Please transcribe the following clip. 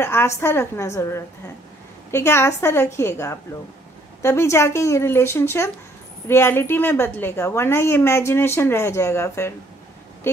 आस्था रखना ज़रूरत है, ठीक है। आस्था रखिएगा आप लोग, तभी जाके ये रिलेशनशिप रियलिटी में बदलेगा, वरना ये इमेजिनेशन रह जाएगा फिर, ठीक।